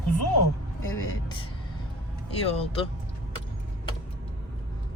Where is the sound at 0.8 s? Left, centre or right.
Centre.